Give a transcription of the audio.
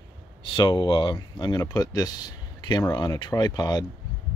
So I'm going to put this camera on a tripod.